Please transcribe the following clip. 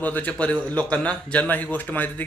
आजूबाजूच्या लोकांना ज्यांना ही गोष्ट माहिती होती.